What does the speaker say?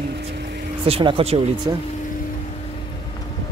Jesteśmy na Kociej ulicy.